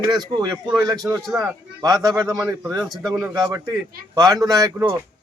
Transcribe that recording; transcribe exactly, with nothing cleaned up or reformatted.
కాంగ్రెస్ కు ఎప్పుడు ఎలక్షన్ వచ్చినా బాధ పెడదామని ప్రజలు సిద్ధంగా ఉన్నారు కాబట్టి పాండు నాయకును.